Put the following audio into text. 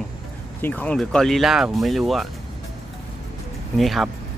คิงคองหรือกอริลลาผมไม่รู้อ่ะ นี่ครับ